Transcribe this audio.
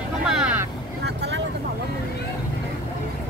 ข้าวหมาก ตอนแรกเราจะบอกว่ามี